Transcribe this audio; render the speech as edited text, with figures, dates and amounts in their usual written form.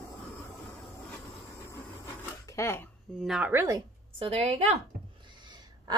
Okay, not really. So there you go.